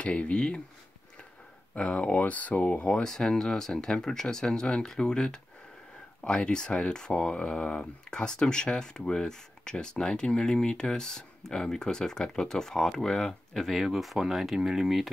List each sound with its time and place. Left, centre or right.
0.0 s speech: left
1.8 s speech: left
2.9 s speech: centre